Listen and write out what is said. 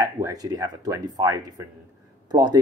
Will actually have a 25 different plotting.